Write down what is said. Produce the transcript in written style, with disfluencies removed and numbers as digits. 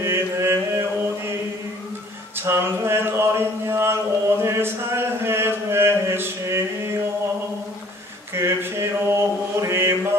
내오니 참된 어린 양 오늘 살해 되시어 그 피로 우리.